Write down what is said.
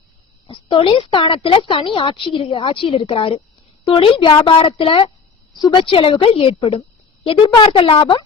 தொழில் ஸ்தானத்துல சனி ஆட்சியில் இருக்கிறாரு. தொழில் வியாபாரத்துல சுப செலவுகள் ஏற்படும். எதிர்பார்த்த லாபம்.